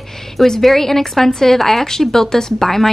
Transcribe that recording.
It was very inexpensive. I actually built this by